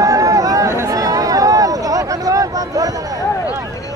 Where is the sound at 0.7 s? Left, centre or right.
Right.